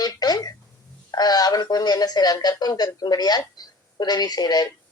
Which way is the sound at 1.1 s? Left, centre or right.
Left.